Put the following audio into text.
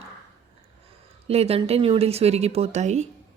లేదంటే న్యూడిల్స్ విరిగిపోతాయి.